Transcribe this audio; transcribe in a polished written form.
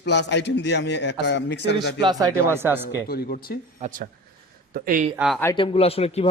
Plus item দিয়ে আমি একটা mixer 30 plus item আছে আজকে। তৈরি করছি। আচ্ছা, তো এই আইটেমগুলো আসলে কিভাবে?